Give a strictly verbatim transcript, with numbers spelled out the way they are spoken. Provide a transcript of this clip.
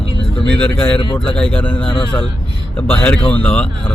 म्हणजे तुम्ही जर का एअरपोर्टला काही कारण येणार असाल तर बाहेर खाऊन जावा.